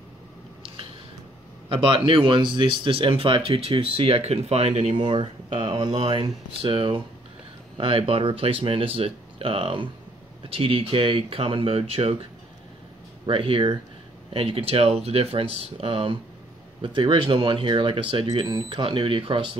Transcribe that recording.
I bought new ones. This M522C I couldn't find anymore online, so I bought a replacement. This is a TDK common mode choke right here, and you can tell the difference. With the original one here, like I said, you're getting continuity across the